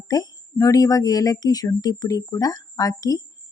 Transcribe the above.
ನೋಡಿ, ಇವಾಗ ಏಲಕ್ಕಿ ಶುಂಠಿ ಪುಡಿ ಕೂಡ ಹಾಕಿ.